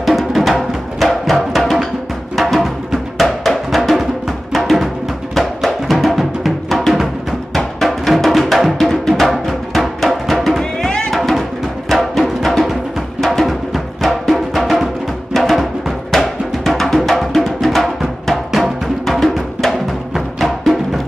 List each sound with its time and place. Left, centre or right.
0.0 s music: centre
10.6 s music: centre
11.1 s music: centre